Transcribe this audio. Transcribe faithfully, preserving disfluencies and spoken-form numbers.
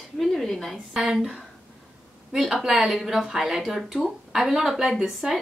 Really really nice. And we'll apply a little bit of highlighter too. I will not apply this side.